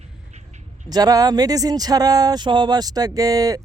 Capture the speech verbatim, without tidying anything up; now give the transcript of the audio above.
যারা মেডিসিন ছাড়া সহবাসটাকে।